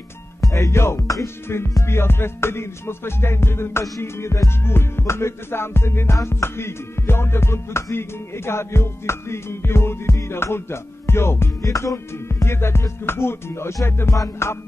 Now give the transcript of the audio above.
Ey yo, ich bin's, Bi aus West-Berlin. Ich muss verstehen, wir sind verschieden, ihr seid schwul und mögt es abends in den Arsch zu kriegen. Der Untergrund wird siegen, egal wie hoch sie fliegen, wir holen sie wieder runter. Yo, ihr Tunten, ihr seid Missgeburten, euch hätte man ab.